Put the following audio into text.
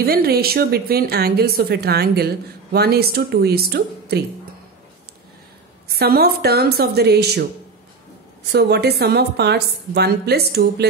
Given ratio between angles of a triangle 1:2:3. Sum of terms of the ratio. So what is sum of parts? 1 plus 2 plus